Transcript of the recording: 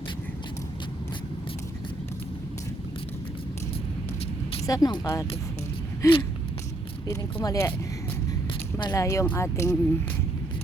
Saan ang Carrefour? Feeling ko malayo ang ating.